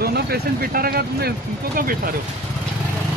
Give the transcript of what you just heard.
Corona patient बैठा रखा तुमने, उनको क्यों बैठा रहे हो?